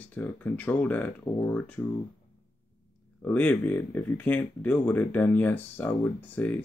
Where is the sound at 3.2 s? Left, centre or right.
Centre.